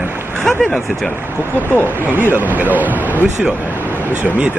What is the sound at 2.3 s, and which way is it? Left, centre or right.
Speech, right.